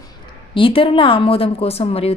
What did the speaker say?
ఇతరుల ఆమోదం కోసం మరియు